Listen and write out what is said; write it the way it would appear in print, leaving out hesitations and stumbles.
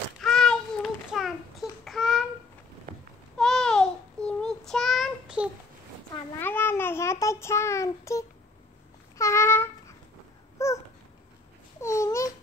Hai, ini cantik kan? Hei, ini cantik. Sama Rana cantik. Hahaha. Ini.